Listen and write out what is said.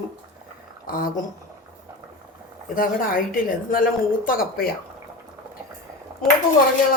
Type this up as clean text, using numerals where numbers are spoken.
ആകും. ഇതങ്ങോട്ട് ആയിട്ടില്ല. ഇത് നല്ല മൂത്ത കപ്പയാണ്. മൂപ്പ് കുറഞ്ഞ.